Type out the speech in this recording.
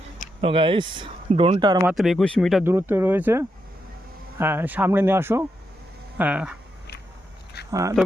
তো গাইস, ড্রোনটা আর মাত্র 21 মিটার দূরত্বে রয়েছে। হ্যাঁ, সামনে নিয়ে আসো। হ্যাঁ, তো।